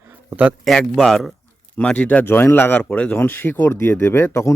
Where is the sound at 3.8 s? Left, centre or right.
Left.